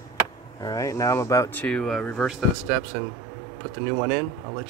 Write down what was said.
Alright, now I'm about to reverse those steps and put the new one in. I'll let